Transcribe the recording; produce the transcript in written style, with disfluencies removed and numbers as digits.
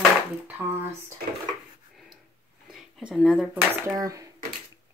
To be tossed. Here's another blister.